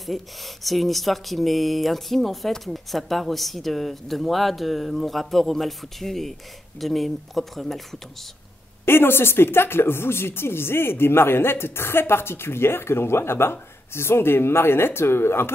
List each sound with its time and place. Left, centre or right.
0.0 s speech: centre
8.8 s speech: left